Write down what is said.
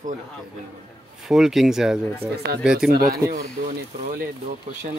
Full king size होता है, बेहतरीन, बहुत और दो नित्रोल है, दो कुशन।